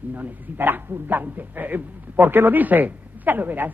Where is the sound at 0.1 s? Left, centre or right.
Right.